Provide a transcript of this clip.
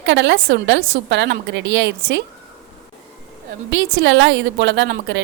கடலை சுண்டல் சூப்பராக நமக்கு ரெடி ஆயிடுச்சு. பீச்சிலலாம் இது போல் தான் நமக்கு.